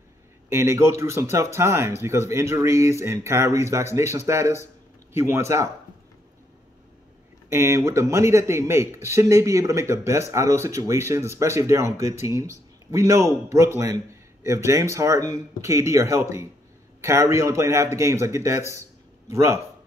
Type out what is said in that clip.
And they go through some tough times because of injuries and Kyrie's vaccination status. He wants out. And with the money that they make, shouldn't they be able to make the best out of those situations, especially if they're on good teams? We know Brooklyn, if James Harden, KD are healthy, Kyrie only playing half the games, I get that's rough.